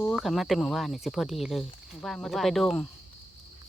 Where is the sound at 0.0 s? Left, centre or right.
Centre.